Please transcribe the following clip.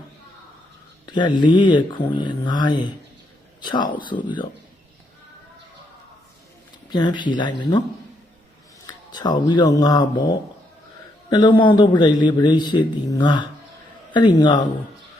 ဒီက4ရယ်ခွန်ရယ်5ရယ်6ဆိုပြီးတော့ပြန်ဖြီလိုက်မယ်နော်6ပြီးတော့5ပေါ့။နှလုံးပေါင်းတော့ပရိတ်လေးပရိတ်ရှိသည်5အဲ့ဒီ5ကို။